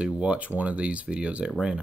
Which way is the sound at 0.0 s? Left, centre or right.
Right.